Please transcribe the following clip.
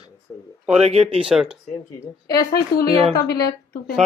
सही है। और एक ये T shirt. Same चीज है। ऐसा ही तू ले आता ब्लैक तू।